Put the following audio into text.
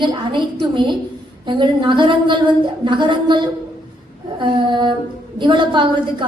அனைத்துமே எங்கள் நகரங்கள் வந்து நகரங்கள் டெவலப் ஆகிறதுக்கு.